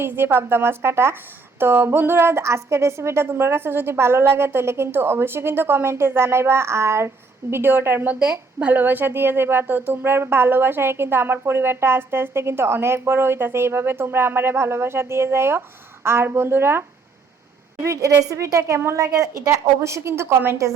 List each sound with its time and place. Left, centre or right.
0.0 s a woman's voice: right
8.1 s a woman's voice: centre; by 16.8 s right
17.8 s a woman's voice: right